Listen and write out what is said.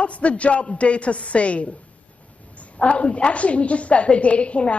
What's the job data saying? Actually, we just got the data came out.